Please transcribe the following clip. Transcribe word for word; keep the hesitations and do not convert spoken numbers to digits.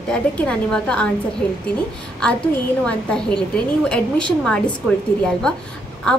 ಅದಕ್ಕೆ ನಾನಿವಾಗ ಆನ್ಸರ್ ಹೇಳ್ತೀನಿ. ಅದು ಏನು ಅಂತ ಹೇಳಿದರೆ, ನೀವು ಅಡ್ಮಿಷನ್ ಮಾಡಿಸ್ಕೊಳ್ತೀರಿ ಅಲ್ವಾ?